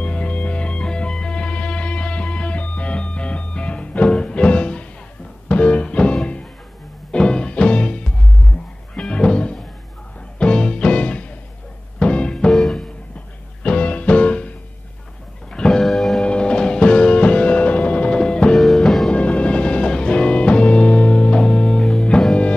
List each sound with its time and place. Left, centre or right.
0.0 s music: left
12.5 s music: centre
13.6 s music: left
15.5 s music: centre
15.8 s music: centre
16.2 s music: centre
18.8 s music: centre
19.0 s music: left